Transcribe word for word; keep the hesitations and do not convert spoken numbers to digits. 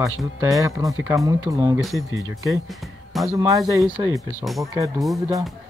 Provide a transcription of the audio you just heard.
Parte do terra, para não ficar muito longo esse vídeo, ok? Mas o mais é isso aí, pessoal. Qualquer dúvida,